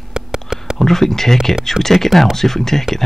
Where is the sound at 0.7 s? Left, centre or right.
Centre.